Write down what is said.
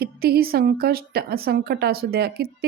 कितीही संकट असू द्या, किती.